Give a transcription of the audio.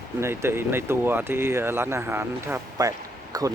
ในตัวที่ร้านอาหารถ้า 8 คน